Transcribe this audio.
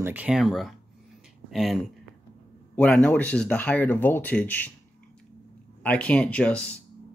The camera, and what I notice is the higher the voltage, I can't just